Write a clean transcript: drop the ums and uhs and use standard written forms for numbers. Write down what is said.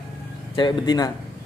Cewek betina.